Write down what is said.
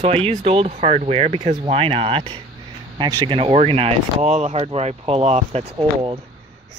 So I used old hardware because why not? I'm actually going to organize all the hardware I pull off that's old.